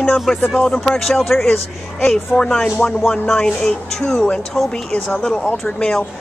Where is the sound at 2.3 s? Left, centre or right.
Centre.